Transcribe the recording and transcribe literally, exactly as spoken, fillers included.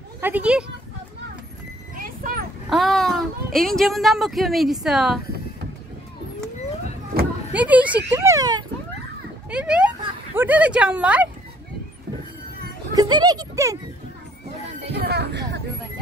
Hadi gir. Aa, evin camından bakıyor Melisa. Ne değişik değil mi? Evet. Burada da cam var. Kız nereye gittin?